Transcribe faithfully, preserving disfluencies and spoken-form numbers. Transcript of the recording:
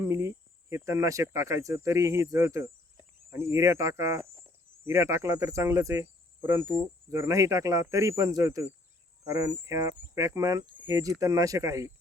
Milli हे तणनाशक टाकायचं तरीही जळतं. आणि युरिया टाका, युरिया टाकला तर चांगलंच आहे, परंतु जर नाही टाकला तरी पण जळतं, कारण ह्या पॅकमॅन हे जी तणनाशक आहे.